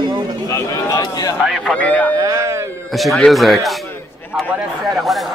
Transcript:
Aí, família. Achei que deu Zek. Agora é sério, agora é.